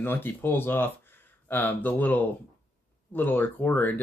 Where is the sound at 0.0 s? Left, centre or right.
Left.